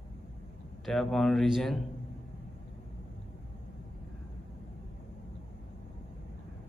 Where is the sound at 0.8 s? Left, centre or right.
Centre.